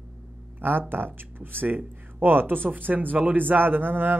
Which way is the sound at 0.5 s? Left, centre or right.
Right.